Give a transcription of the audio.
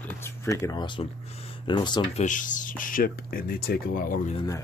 It's freaking awesome. I know some fish ship and they take a lot longer than that.